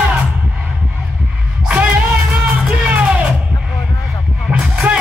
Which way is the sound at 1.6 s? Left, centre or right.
Centre.